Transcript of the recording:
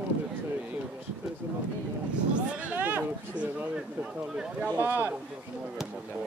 Går upp senare inte tar lika bra som de första.